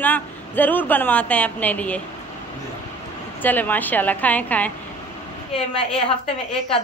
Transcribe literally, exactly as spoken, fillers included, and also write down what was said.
ना ज़रूर बनवाते हैं अपने लिए। चले माशाल्लाह, खाएं खाएं। ये मैं ये हफ्ते में एक।